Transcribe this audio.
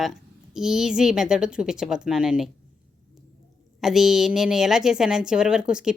Easy method చూపించబోతున్నానండి. అది నేను ఎలా చేశానని చివరి వరకు స్కిప్.